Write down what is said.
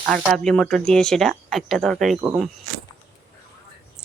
আর কাবলি মটর দিয়ে সেটা একটা তরকারি করুম।